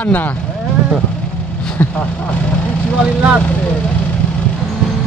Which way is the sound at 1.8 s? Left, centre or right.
Left.